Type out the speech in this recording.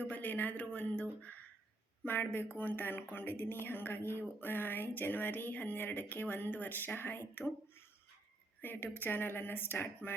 ಯೂಟ್ಯೂಬಲ್ಲಿ ಏನಾದರೂ ಒಂದು ಮಾಡಬೇಕು ಅಂತ ಅಂದ್ಕೊಂಡಿದ್ದೀನಿ. ಹಾಗಾಗಿ ಜನವರಿ 12ಕ್ಕೆ ಒಂದು ವರ್ಷ ಆಯಿತು ಯೂಟ್ಯೂಬ್ ಚಾನಲನ್ನು ಸ್ಟಾರ್ಟ್ ಮಾಡಿ.